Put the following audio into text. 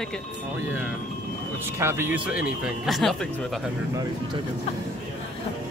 Tickets. Oh yeah, which can't be used for anything because nothing's worth 193 tickets.